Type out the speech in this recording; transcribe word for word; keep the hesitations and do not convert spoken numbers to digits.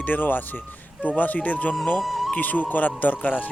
আছে। প্রবাসীদের জন্য কিছু করার দরকার আছে।